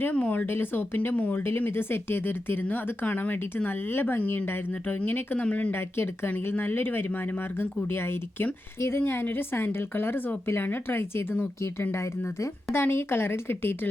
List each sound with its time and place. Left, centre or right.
0.0 s speech: left
0.4 s speech: left
1.5 s speech: left
2.6 s speech: left
5.0 s speech: left
5.5 s speech: left
5.7 s speech: left
6.4 s speech: left
9.2 s speech: left
10.4 s speech: left
10.7 s speech: left
12.7 s speech: left